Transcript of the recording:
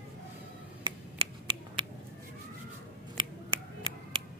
(no speech)